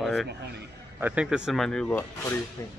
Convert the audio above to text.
I think this is my new look. What do you think?